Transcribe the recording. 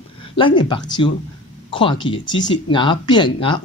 咱的目睭看见的只是牙扁牙。